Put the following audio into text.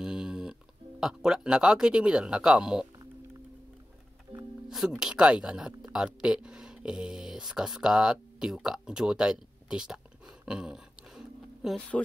あ、これ中開けてみたら中はもう、すぐ機械があって、スカスカっていうか状態でした。うん。そ